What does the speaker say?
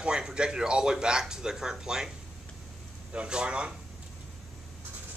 Point and projected it all the way back to the current plane that I'm drawing on.